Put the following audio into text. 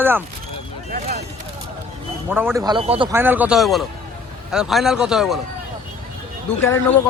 দাম মোটামুটি ভালো। কত ফাইনাল কত হবে বলো? ফাইনাল কত হবে বলো? 2 ক্যারেট নেবো।